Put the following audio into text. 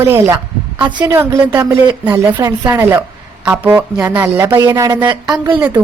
പോലെയല്ല, അച്ഛനും അങ്കിളും തമ്മിൽ നല്ല ഫ്രണ്ട്സ് ആണല്ലോ. അപ്പോ ഞാൻ നല്ല പയ്യനാണെന്ന് അങ്കിളിന്.